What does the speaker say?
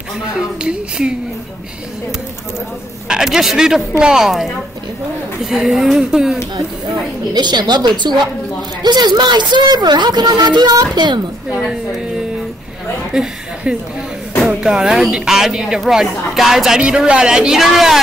I just need to fly. Mission level 2. This is my server. How can I not de-op him? Oh god, I need to run. Guys, I need to run. I need to run.